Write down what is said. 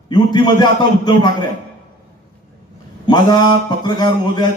युतीमध्ये आता उद्धव ठाकरे आहे. माझा पत्रकार महोदया.